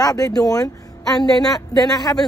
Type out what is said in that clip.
They're doing, and they're not having.